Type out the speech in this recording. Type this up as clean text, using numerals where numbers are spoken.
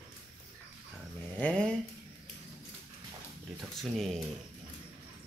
다음에 우리 덕순이.